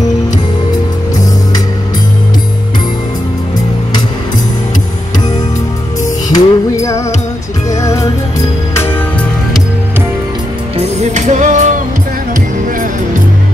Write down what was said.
Here we are together, and you know that I'm proud.